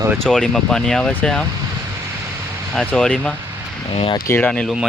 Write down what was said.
હવે ચોળીમાં પાણી આવે છે આમ, આ ચોળીમાં. આ કેળાની લૂમાં.